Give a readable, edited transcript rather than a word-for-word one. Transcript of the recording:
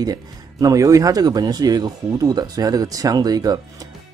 一点。那么由于它这个本身是有一个弧度的，所以它这个枪的一个。